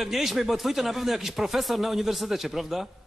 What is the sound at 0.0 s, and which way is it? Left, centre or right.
Speech, centre.